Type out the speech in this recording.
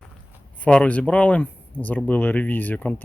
Фару зібрали, зробили ревізію контактів.